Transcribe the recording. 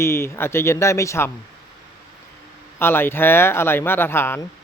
อาจจะเย็นได้ไม่ฉ่ำอะไหล่แท้อะไหล่มาตรฐาน